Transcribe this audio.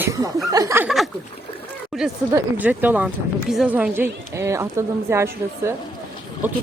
Burası da ücretli olan tarafı. Biz az önce atladığımız yer şurası.